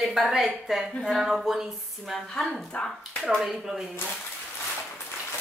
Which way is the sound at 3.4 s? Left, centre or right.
Centre.